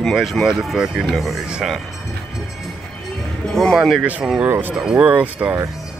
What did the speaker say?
Much motherfucking noise, huh? Where my niggas from Worldstar? World Star.